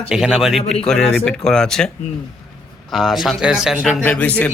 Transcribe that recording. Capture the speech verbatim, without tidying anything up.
এখানে আবার রিপিট করে রিপিট করা আছে। হুম আর সাথে স্যান্টন ফেব্রিক্সের।